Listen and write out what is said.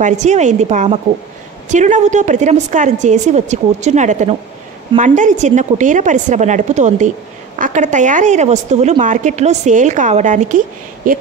పరిచయం అయింది భామకు. చిరునవ్వుతో ప్రతి నమస్కారం చేసి వచ్చి కూర్చున్నాడతను. మండలి చిన్న కుటీర పరిశ్రమ నడుపుతోంది. అక్కడ తయారైన వస్తువులు మార్కెట్లో సేల్ కావడానికి.